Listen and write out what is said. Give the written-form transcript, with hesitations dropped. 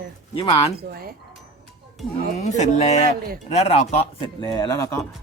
ยิ้มหวาน สวย เสร็จแล้ว แล้วเราก็เสร็จแล้วแล้วเราก็